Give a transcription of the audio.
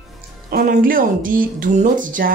En anglais, on dit do not judge.